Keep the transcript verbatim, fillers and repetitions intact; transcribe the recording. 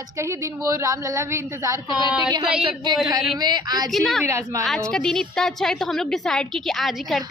आज का ही दिन वो रामलला भी इंतजार कर रहे थे कि हम सबके घर में आज ही विराजमान। आज का दिन इतना अच्छा है तो हम लोग डिसाइड किए कि आज ही करते।